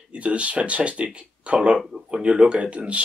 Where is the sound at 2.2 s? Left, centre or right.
Right.